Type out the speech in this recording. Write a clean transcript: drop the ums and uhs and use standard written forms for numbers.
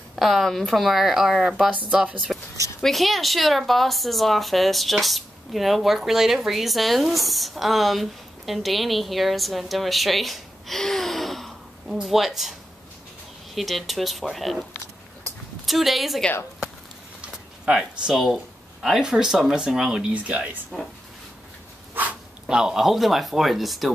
From our boss's office. We can't shoot our boss's office, just, you know, work-related reasons. And Danny here is going to demonstrate what he did to his forehead 2 days ago. Alright, so I first started messing around with these guys. Wow, I hope that my forehead is still